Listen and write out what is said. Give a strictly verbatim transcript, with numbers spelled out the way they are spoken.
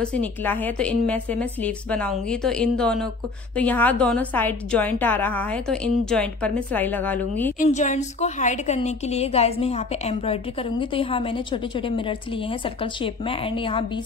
से निकला है, तो इनमें से मैं स्लीव्स बनाऊंगी। तो इन दोनों को तो यहाँ दोनों साइड जॉइंट आ रहा है, तो इन जॉइंट पर मैं सिलाई लगा लूंगी। इन जॉइंट्स को हाइड करने के लिए गाइज मैं यहाँ पे एम्ब्रॉयडरी करूंगी। तो यहाँ मैंने छोटे छोटे मिरर्स लिए हैं सर्कल शेप में एंड यहाँ बीच।